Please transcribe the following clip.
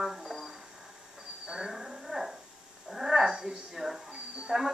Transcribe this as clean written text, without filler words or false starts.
Раз, и все. Там.